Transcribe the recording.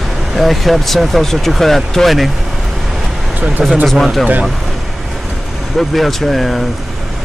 I have 7,220. FMS 121. Both vehicles.